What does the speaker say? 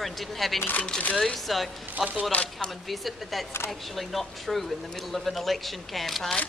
And didn't have anything to do, so I thought I'd come and visit, but that's actually not true in the middle of an election campaign.